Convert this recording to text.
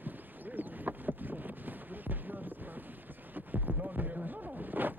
No.